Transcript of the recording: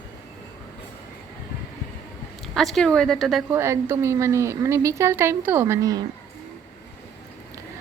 আজকের ওয়েদারটা দেখো একদমই মানে মানে বিকাল টাইম তো, মানে।